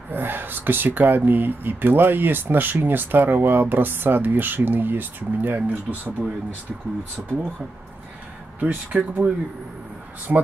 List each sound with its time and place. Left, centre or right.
0.1 s speech: right
7.2 s speech: right
8.5 s speech: right
10.3 s speech: centre